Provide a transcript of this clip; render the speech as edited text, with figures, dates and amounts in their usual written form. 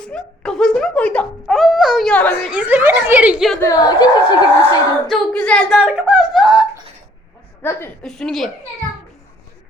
Kafasını koydu. Allah'ım yarabbim, izlemeniz gerekiyordu ya. Keşke çekebilseydim. Çok güzeldi arkadaşlar. Zaten üstünü giy. Neden?